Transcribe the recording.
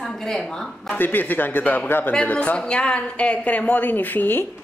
Σαν κρέμα. Χτυπήθηκαν και τα αυγά 5 λεπτά. Παίρνω σε μια κρεμώδη υφή.